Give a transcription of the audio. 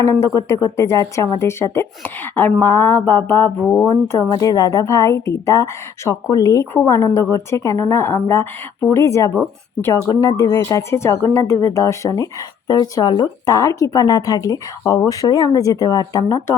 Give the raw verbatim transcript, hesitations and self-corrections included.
আনন্দ করতে করতে যাচ্ছে আমাদের সাথে। আর মা, বাবা, বোন, তোমাদের দাদা ভাই, দিদা সকলেই খুব আনন্দ করছে, কেননা আমরা পুরী যাব জগন্নাথ দেবের কাছে, জগন্নাথ দেবের দর্শনে। তো চলো, তার কৃপা না থাকলে অবশ্যই আমরা যেতে পারতাম না। তো।